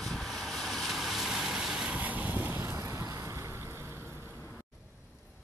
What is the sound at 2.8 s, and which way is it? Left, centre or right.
Vehicle, right.